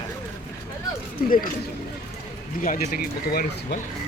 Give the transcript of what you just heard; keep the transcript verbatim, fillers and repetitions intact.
দেখুন। দীঘা যেতে গিয়ে কতবার এসেছি বল?